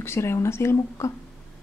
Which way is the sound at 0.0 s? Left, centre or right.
Left.